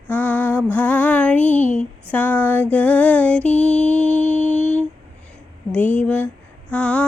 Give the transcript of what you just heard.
आभाळी सागरी देव.